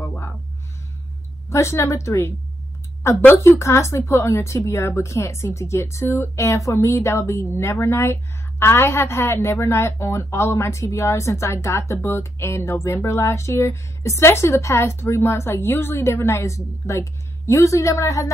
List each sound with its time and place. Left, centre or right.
1.5 s a woman's voice: left